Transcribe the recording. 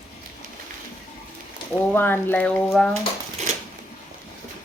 ओवा आणलाय, ओवा.